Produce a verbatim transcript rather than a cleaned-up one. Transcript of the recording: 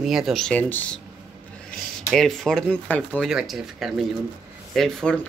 N'hi ha dos-cents. El forn pel pollo, vaig a ficar-me llum. El forn.